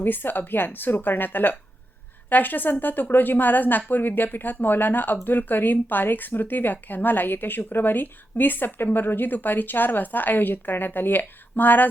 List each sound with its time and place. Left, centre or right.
0.0 s speech: left